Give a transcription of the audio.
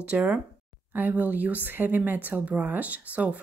I will use heavy metal brush. So